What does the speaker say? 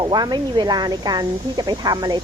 ว่าไม่มีเวลาในการที่จะไปทำอะไร